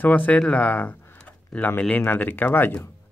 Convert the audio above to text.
Esto va a ser la melena del caballo.